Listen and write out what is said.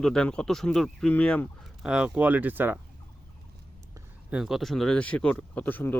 দেন কত সুন্দর প্রিমিয়াম কোয়ালিটির চারা, দেখেন কত সুন্দর, এই যে শেকড় কত সুন্দর।